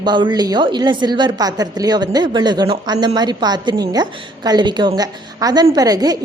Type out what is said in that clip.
பவுல்லையோ இல்லை சில்வர் பாத்திரத்துலேயோ வந்து விழுகணும். அந்த மாதிரி பார்த்து நீங்கள் கழுவிக்கோங்க. அதன் பிறகு